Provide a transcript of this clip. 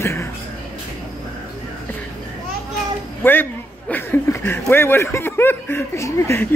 Wait, wait, what?